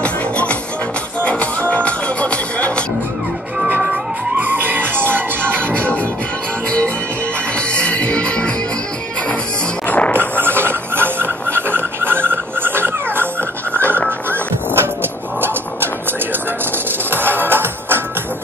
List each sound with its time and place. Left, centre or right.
0.0 s music: left
3.9 s music: right
7.5 s music: centre
9.8 s music: left
10.1 s a sound: right
14.3 s music: right
16.7 s music: right